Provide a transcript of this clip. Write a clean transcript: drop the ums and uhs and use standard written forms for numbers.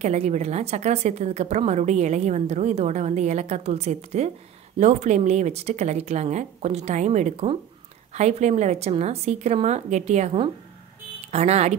கிளறி விடலாம். சர்க்கரை சேர்த்ததுக்கப்புறம் மறுபடியும் இலகி வந்துடும். இதோட வந்து ஏலக்காய் தூள் சேர்த்துட்டு லோ ஃப்ளேம்லேயே வச்சுட்டு கிளறிக்கலாங்க. கொஞ்சம் டைம் எடுக்கும். ஹை ஃப்ளேமில் வச்சோம்னா சீக்கிரமாக கெட்டியாகும். ஆனால் அடி